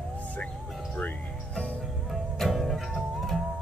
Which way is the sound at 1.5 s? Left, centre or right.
Left.